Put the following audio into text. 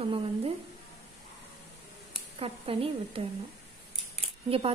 நம்ம வந்து கட் பண்ணி விட்டுறணும். இங்கே.